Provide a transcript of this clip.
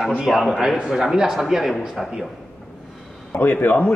Sandía, pues a mí la sandía me gusta, tío. Oye, pero.